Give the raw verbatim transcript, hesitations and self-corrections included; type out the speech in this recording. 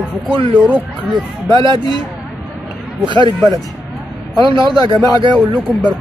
في كل ركن في بلدي وخارج بلدي. أنا النهارده يا جماعة جاي أقول لكم.